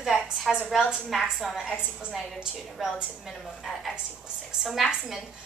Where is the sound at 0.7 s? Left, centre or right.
Centre.